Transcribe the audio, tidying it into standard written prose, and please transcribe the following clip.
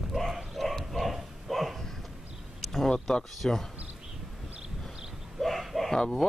Вот так все.